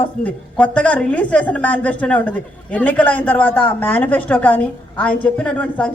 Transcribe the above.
వస్తుంది, కొత్తగా రిలీజ్ చేసిన మేనిఫెస్టోనే ఉంటుంది. ఎన్నికలు అయిన తర్వాత ఆ మేనిఫెస్టో కానీ ఆయన చెప్పినటువంటి